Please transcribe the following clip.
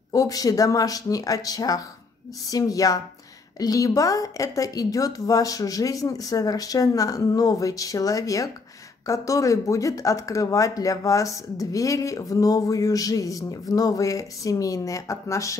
Общий домашний очаг, семья. Либо это идет в вашу жизнь совершенно новый человек, который будет открывать для вас двери в новую жизнь, в новые семейные отношения.